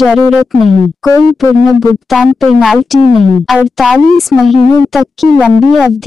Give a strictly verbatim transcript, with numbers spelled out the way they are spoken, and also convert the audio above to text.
जरूरत नहीं, कोई पुनर्भुगतान पेनाल्टी नहीं। अड़तालीस महीनों तक की लंबी अवधि।